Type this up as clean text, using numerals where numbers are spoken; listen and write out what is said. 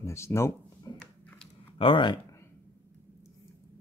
Nope. All right.